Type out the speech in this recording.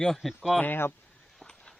เดี๋ยวเห็ดกอ นี่ครับ